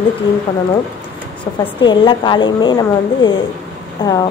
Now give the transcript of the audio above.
Clean பண்ணணும். So first எல்லா காலையுமே நம்ம வந்து